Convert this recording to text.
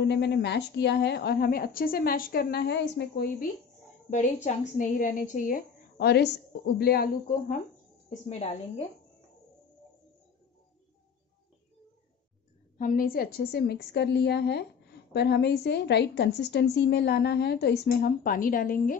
उन्हें मैंने मैश किया है और हमें अच्छे से मैश करना है, इसमें कोई भी बड़े चंक्स नहीं रहने चाहिए। और इस उबले आलू को हम इसमें डालेंगे। हमने इसे अच्छे से मिक्स कर लिया है, पर हमें इसे राइट कंसिस्टेंसी में लाना है, तो इसमें हम पानी डालेंगे।